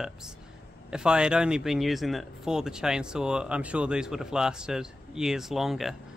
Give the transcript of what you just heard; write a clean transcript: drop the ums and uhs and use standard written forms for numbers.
If I had only been using it for the chainsaw, I'm sure these would have lasted years longer.